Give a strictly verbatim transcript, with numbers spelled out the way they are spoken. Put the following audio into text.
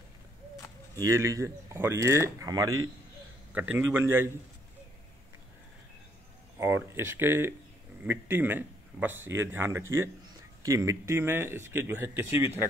ये लीजिए, और ये हमारी कटिंग भी बन जाएगी। और इसके मिट्टी में बस ये ध्यान रखिए कि मिट्टी में इसके जो है किसी भी तरह।